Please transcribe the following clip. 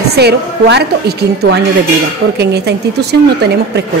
Tercero, cuarto y quinto año de vida, porque en esta institución no tenemos preescolar.